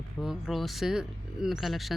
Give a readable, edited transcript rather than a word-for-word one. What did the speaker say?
അപ്പോൾ rose collection.